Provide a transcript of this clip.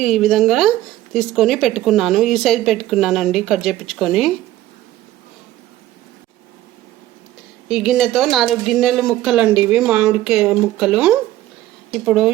ఈ విధంగా తీసుకొని పెట్టుకున్నాను. ఈ సైజు పెట్టుకున్నానండి కట్ చేపించుకొని. ఈ గిన్నెతో 4 గిన్నెలు ముక్కలండి ఇవి మామిడికాయ ముక్కలు. ఇప్పుడు.